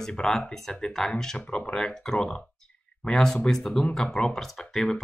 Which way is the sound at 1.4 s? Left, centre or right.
Left.